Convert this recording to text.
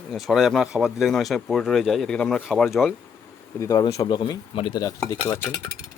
সরাই আপনার খাবার দিলে কিন্তু অনেক সময় পড়ে টরে যায়, এতে কিন্তু আপনার খাবার জল দিতে পারবেন সব রকমই। মাটিতে রাখছি, দেখতে পাচ্ছেন।